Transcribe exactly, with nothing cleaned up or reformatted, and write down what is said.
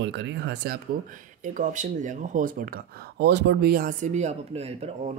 करें, यहाँ से आपको एक ऑप्शन मिल जाएगा हॉटस्पॉट का। हॉटस्पॉट भी यहाँ से भी आप अपने मोबाइल पर ऑन।